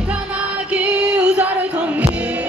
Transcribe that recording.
Թանաքի ու զարթոնքի։